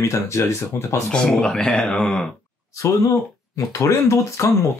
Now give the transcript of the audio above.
みたいな時代ですよ。本当にパソコンを。そうだね。うん。そういうの、もうトレンドを掴もう。